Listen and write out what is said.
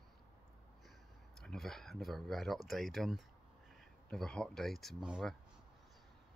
Another red hot day done. Another hot day tomorrow.